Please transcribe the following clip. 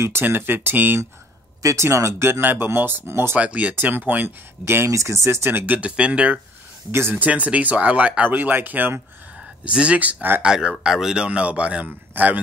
10 to 15. 15 on a good night, but most likely a 10-point game. He's consistent, a good defender, gives intensity. So I really like him. Zizic, I really don't know about him.